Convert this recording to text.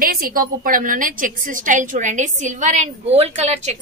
Seeko కుప్పడంలోనే checks style చూడండి, silver and gold colour checks.